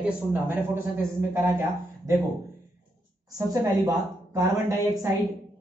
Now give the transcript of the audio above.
सुनना, मैंने फोटोसिंथेसिस में करा क्या, देखो सबसे पहली बात, कार्बन डाइऑक्साइड।